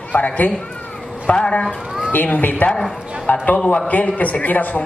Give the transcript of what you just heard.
¿Para qué? Para invitar a todo aquel que se quiera sumar.